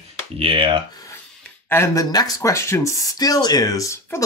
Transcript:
Yeah. And the next question still is, for the